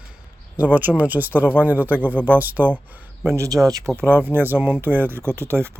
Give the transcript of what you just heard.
Zobaczymy, czy sterowanie do tego Webasto będzie działać poprawnie. Zamontuję tylko tutaj w